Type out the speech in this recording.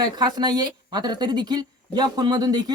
काही खास नाहीये, मात्र तरी देखील या फोनमधून देखील.